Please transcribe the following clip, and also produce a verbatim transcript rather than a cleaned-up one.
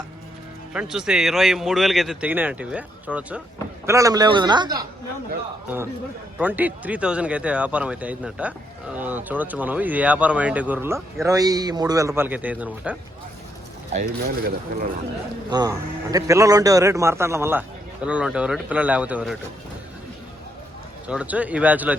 Friends చూస్తే ఇరవై మూడు వేలకి అయితే తెగినాయంట ఇవి. చూడొచ్చు. పిల్లలు ఏం లేవు కదనా? ట్వంటీ త్రీ థౌజండ్కి అయితే వ్యాపారం అయితే అయిందంట. ఆ, చూడొచ్చు మనం. ఇది వ్యాపారం అయింటే గొర్రెలు ఇరవై మూడు వేల రూపాయలకి అయితే అయిందనమాట. ఐదు మేలు కదా పిల్లలు. ఆ, అంటే పిల్లలు ఉంటే ఓ రేటు మారుతాంట్ల మళ్ళా. పిల్లలు ఉంటే ఓ రేటు, పిల్లలు లేకపోతే ఓ రేటు. చూడొచ్చు ఈ బ్యాచ్లో.